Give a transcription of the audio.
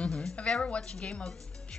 Have you ever watched Game of